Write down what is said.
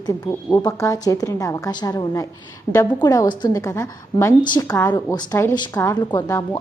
గుర్తింపు, ఓ పక్క చేతి నిండా అవకాశాలు ఉన్నాయి. డబ్బు కూడా వస్తుంది కదా, మంచి కారు, ఓ స్టైలిష్ కార్లు కొందాము.